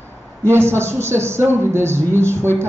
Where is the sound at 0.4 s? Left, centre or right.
Right.